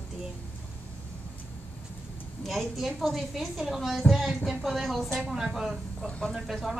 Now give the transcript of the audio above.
Tiempo. Y hay tiempos difíciles, como decía el tiempo de José cuando empezó a